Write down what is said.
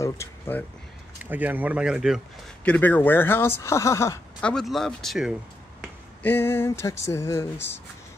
But again, what am I gonna do? Get a bigger warehouse? Ha ha ha. I would love to. In Texas.